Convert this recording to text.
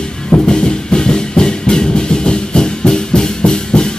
(no speech)